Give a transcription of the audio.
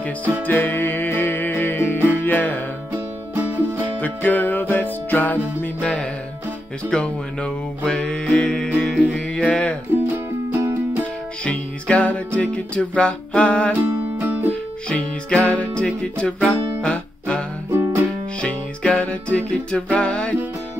Today, yeah. The girl that's driving me mad is going away, yeah. She's got a ticket to ride. She's got a ticket to ride. She's got a ticket to ride.